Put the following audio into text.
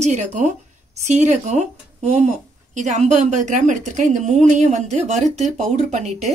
ஜீரகம், சீரகம், ஓமம் இது 50 50 கிராம் எடுத்திருக்கேன். இந்த மூணையும் வந்து வறுத்து பவுடர் பண்ணிட்டு.